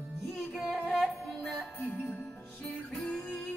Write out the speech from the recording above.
逃げない日々。